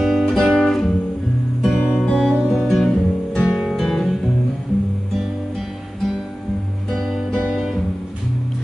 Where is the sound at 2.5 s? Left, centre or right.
Centre.